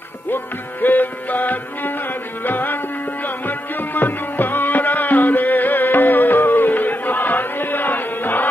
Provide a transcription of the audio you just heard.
वो बिखे बात अनुराग समझ मन बारा रे।